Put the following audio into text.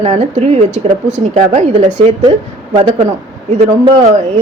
நான் துருவி வச்சுக்கிற பூசணிக்காவை இதில் சேர்த்து வதக்கணும். இது ரொம்ப